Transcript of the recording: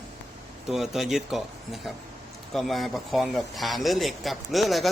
ตัวยึดเกาะนะครับ ก็มาประคองกับฐานหรือเหล็กกับหรืออะไรก็